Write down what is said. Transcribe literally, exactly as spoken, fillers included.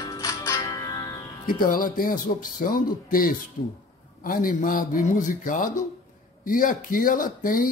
Então ela tem essa opção do texto animado e musicado, e aqui ela tem